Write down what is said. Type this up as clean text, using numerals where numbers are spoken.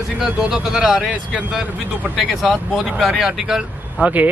Single दो दो colour आ रहे हैं इसके अंदर विद दुपट्टे के साथ, बहुत ही प्यारे आर्टिकल।